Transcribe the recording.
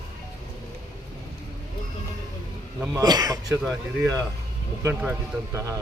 ನಮ್ಮ ಪಕ್ಷದ ಹಿರಿಯ ಮುಖಂಡರಾಗಿದ್ದಂತಹ.